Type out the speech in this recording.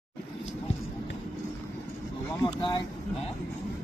So one more time.